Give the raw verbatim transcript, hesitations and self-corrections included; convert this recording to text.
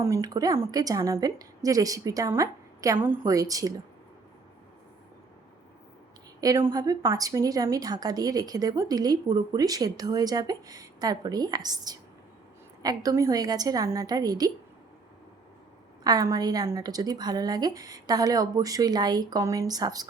Comment করে আমাকে জানাবেন যে রেসিপিটা আমার কেমন হয়েছিল। এরমভাবে পাঁচ মিনিট আমি ঢাকা দিয়ে রেখে দেবো, দিলেই পুরোপুরি সেদ্ধ হয়ে যাবে। তারপরেই আসছে, একদমই হয়ে গেছে রান্নাটা রেডি। আর আমার এই রান্নাটা যদি ভালো লাগে তাহলে অবশ্যই like, comment, subscribe.